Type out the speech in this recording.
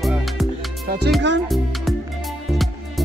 Cha·chengkan.